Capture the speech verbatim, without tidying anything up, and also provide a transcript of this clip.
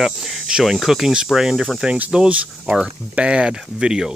Showing cooking spray and different things. Those are bad videos.